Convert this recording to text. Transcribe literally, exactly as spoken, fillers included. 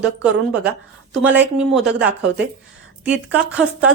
मोदक करून बघा. तुम्हाला एक मी मोदक दाखवते. तितका खस्ता.